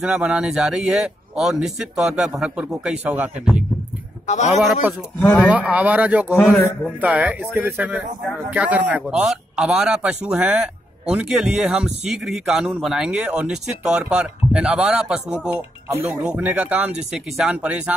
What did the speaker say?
योजना बनाने जा रही है और निश्चित तौर पर भरतपुर को कई सौगातें मिलेंगी। आवारा पशु, आवारा जो गोवंश घूमता है, इसके विषय में क्या करना है? और आवारा पशु हैं, उनके लिए हम शीघ्र ही कानून बनाएंगे और निश्चित तौर पर इन आवारा पशुओं को हम लोग रोकने का काम, जिससे किसान परेशान।